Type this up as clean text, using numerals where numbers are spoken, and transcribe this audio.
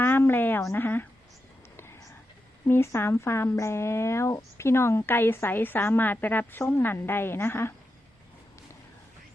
าร์มแล้วนะคะ มีสามฟาร์มแล้ว พี่น้องไก่ใสสามารถไปรับชมนั่นได้นะคะ